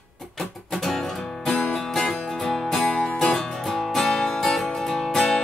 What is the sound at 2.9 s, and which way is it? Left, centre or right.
Music, centre.